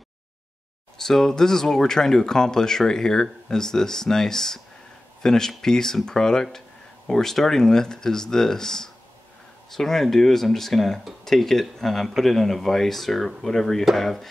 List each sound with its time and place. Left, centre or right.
0.9 s speech: centre